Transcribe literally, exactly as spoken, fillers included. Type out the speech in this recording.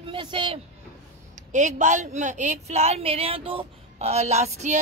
में से एक बार एक फ्लावर मेरे यहाँ तो लास्ट ईयर।